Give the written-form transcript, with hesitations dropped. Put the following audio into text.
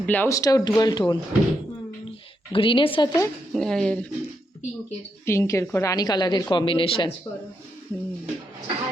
ব্লাউজটাও dual tone, গ্রিনের সাথে পিঙ্কের। পিঙ্কের রানি কালারের কম্বিনেশন। কাজ করা।